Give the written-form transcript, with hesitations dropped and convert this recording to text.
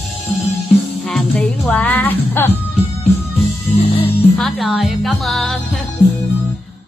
Hàng tiếng quá. Hết rồi, em cảm ơn.